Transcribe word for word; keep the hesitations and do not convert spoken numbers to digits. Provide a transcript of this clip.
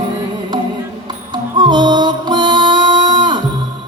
ออกมา